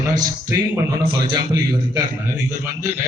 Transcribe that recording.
Train பண்ணோம்னா, for example இவர் இருக்காருன்னா, இவர் வந்து.